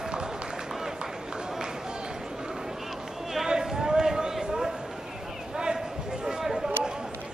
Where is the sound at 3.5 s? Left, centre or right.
Centre.